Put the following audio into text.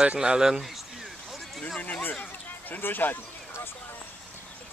Allen. Nö, nö, nö, nö. Schön durchhalten.